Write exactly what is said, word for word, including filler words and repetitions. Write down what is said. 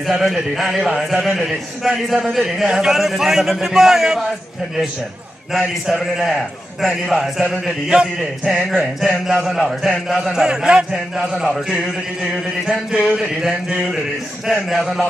Seven fifty, ninety-five, seven fifty, ninety-seven fifty, now seven fifty, seven fifty, ninety-five. Condition. ninety-seven and a half, ninety-five, seven fifty, yes he did. ten grand, ten thousand dollars, ten thousand dollars, nine, ten thousand dollars, two fifty, two fifty, ten, two fifty, ten, two fifty, ten thousand dollars.